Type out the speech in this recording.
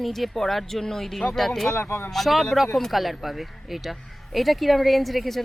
নিজে পরার জন্য ওই দিনটাতে সব রকম কালার পাবে। এটা কিরম রেঞ্জ রেখেছো?